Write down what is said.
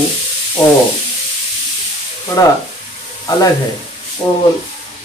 ओ थोड़ा अलग है। और।